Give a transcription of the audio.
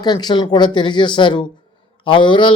ఆకాంక్షలను కూడా తెలియజేశారు. ఆ వివరాలు.